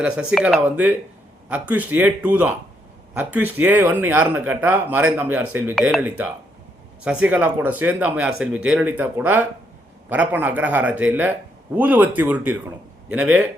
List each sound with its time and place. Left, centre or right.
0.0 s speech: centre